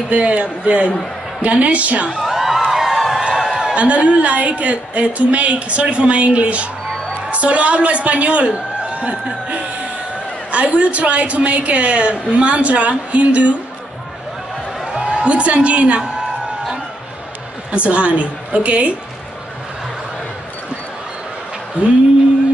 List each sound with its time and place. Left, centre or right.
0.1 s a woman's voice: right
2.0 s music: centre
2.6 s a sound: centre
3.7 s a woman's voice: right
14.9 s a woman's voice: right
17.6 s a woman's voice: right
21.8 s a woman's voice: right